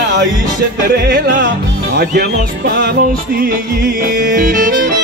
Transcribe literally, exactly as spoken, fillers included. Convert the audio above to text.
Είσαι τρέλα, άγγελος πάνω στη γη.